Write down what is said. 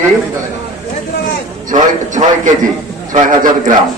6 KG 6000 গ্রাম।